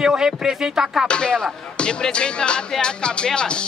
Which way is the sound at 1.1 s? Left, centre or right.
Left.